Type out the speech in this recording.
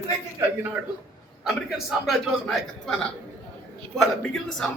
వ్యతిరేకంగా ఈనాడు అమెరికన్ సామ్రాజ్యవాద నాయకత్వాన వాళ్ళ మిగిలిన.